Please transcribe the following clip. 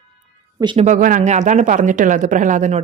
വിഷ്ണു ഭഗവാൻ അങ്ങ് അതാണ് പറഞ്ഞിട്ടുള്ളത് പ്രഹ്ലാദനോട്.